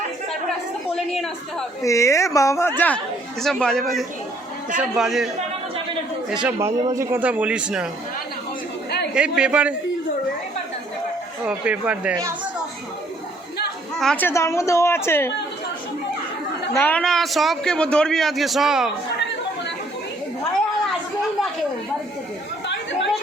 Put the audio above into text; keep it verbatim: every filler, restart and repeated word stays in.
তারপরে আস্তে আস্তে কোলে নিয়ে নাচতে হবে। এ বাবা, যা, এসব বাজে বাজে, এসব বাজে, এসব বাজে বাজে কথা বলিস না। এই পেপারে, ও পেপার ড্যান্স আছে, তার মধ্যে ও আছে। না না, সবকে ধরবি আজকে সব। ভয়ে আর আসবেই না কেউ বাড়ির থেকে।